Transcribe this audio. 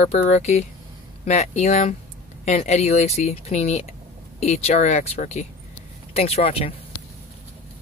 Harper rookie, Matt Elam, and Eddie Lacy, Panini HRX rookie. Thanks for watching.